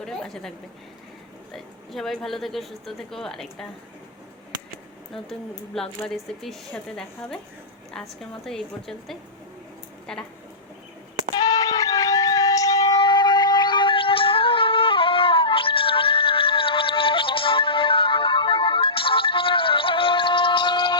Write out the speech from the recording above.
করে পাশে থাকবে। তাই সবাই ভালো থেকো, সুস্থ থেকো। আর একটা নতুন ব্লগ বা রেসিপির সাথে দেখা হবে। আজকের মতো এই পর্যন্তই, টাটা।